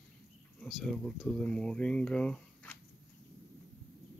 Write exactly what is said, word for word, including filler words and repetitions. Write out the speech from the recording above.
Los arbolitos de moringa.